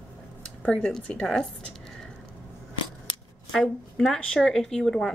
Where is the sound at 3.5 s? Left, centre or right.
Centre.